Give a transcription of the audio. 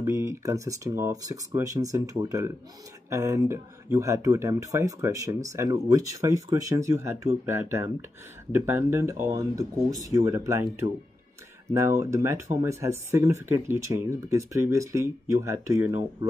Be consisting of 6 questions in total, and you had to attempt 5 questions, and which 5 questions you had to attempt dependent on the course you were applying to. Now the MAT format has significantly changed because previously you had to,